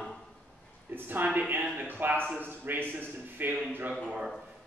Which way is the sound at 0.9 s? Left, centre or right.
Right.